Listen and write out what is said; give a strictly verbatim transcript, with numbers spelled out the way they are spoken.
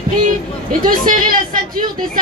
Prix et de serrer la ceinture des